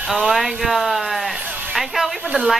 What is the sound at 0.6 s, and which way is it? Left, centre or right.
Speech, centre.